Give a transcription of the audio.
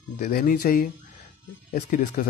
देनी चाहिए, इसकी डिस्कशन।